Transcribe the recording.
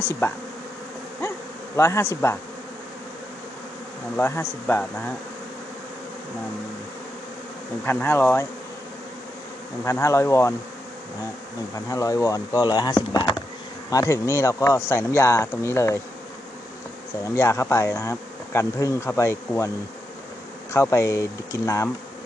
10 บาท150 บาท 150 บาทนะฮะ มัน1,500 1,500 วอนนะฮะ1,500 วอนก็150 บาท มาถึงนี่เราก็ใส่น้ำยาตรงนี้เลย ใส่น้ำยาเข้าไปนะครับ กันผึ้งเข้าไปกวน เข้าไปกินน้ำ